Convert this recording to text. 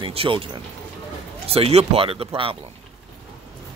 Children. So you're part of the problem.